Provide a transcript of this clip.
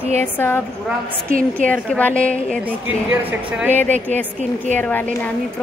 ये सब skin care के वाले, ये देखिए, ये देखिए स्किन केयर वाले नामी।